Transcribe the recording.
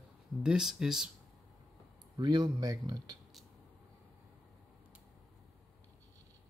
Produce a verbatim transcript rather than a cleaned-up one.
This is real magnet.